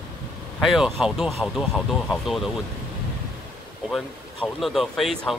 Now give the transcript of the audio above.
还有好多好多好多好多的问题，我们讨论的非常。